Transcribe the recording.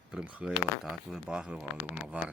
Примхлива, так, вибаглива, але вона варта.